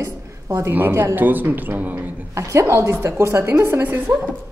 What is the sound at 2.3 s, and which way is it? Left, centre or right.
A woman's voice, right.